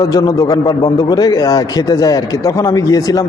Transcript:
জন্য দোকানপাট বন্ধ করে খেতে যায় আর কি। তখন আমি গিয়েছিলাম।